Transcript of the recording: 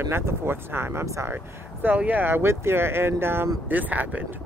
Not the fourth time, I'm sorry. So yeah, I went there and this happened.